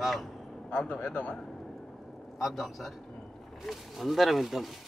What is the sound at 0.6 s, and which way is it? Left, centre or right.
Speech, centre.